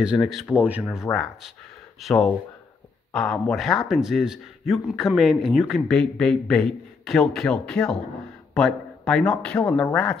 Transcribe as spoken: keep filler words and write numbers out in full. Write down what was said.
Is an explosion of rats. So um, what happens is you can come in and you can bait, bait, bait, kill, kill, kill. But by not killing the rats,